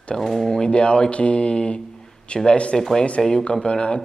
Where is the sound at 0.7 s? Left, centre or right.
Left.